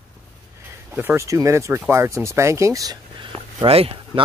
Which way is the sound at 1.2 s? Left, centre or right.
Right.